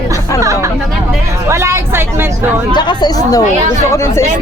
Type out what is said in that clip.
Ano? Wala excitement doon. Tsaka sa snow. Gusto ko din sa